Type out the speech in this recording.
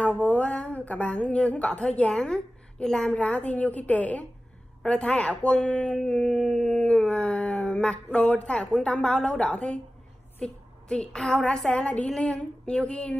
Vô các bạn như không có thời gian á, đi làm ra thì nhiều khi trễ, rồi thay áo quần, mặc đồ thay áo quần trong bao lâu đó thì ào ra xe là đi liền. Nhiều khi.